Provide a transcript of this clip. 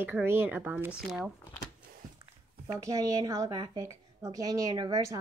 Korean Abomasnow, Volcanion holographic, Volcanion reverse.